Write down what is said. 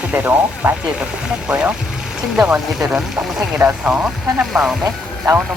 그대로 맞이해도 편했고요. 친정 언니들은 동생이라서 편한 마음에 나오는.